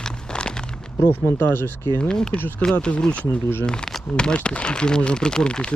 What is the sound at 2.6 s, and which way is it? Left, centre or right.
Speech, left.